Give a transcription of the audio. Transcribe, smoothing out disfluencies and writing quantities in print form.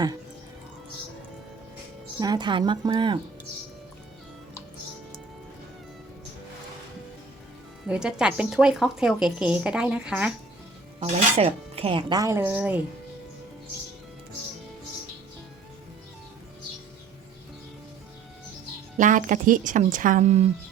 น่าทานมากๆ หรือจะจัดเป็นถ้วยค็อกเทลเก๋ๆก็ได้นะคะ เอาไว้เสิร์ฟแขกได้เลย ราดกะทิช่ำๆ